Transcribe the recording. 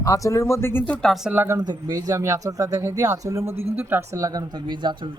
আঁচলের মধ্যে কিন্তু টার্সেল লাগানো থাকবে। এই যে আমি আঁচলটা দেখাই দিই, আঁচলের মধ্যে কিন্তু টার্সেল লাগানো থাকবে। এই যে আঁচলটা।